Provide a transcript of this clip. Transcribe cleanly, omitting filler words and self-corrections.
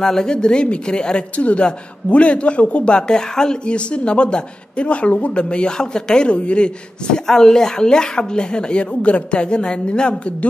Laga dareemi karay aragtidooda. Guuleed wuxuu ku baaqay xal iyo si nabadda in wax lagu dhameeyo, halka Kheyre uu yiri si aan leexleexad lahayn ayaan u garab taaganahay nidaamka.